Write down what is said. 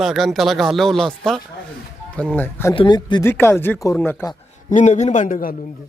नागान त्याला घालवला असता, पण नाही. आणि तुम्ही दिदी काळजी करू नका, मी नवीन भांडं घालून देईन.